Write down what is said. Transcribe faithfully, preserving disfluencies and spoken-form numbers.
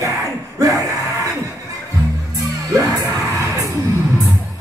Ready? Ready?